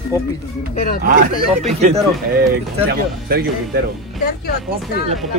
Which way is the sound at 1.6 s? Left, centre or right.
Centre.